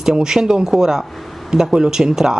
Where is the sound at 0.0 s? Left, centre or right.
Centre.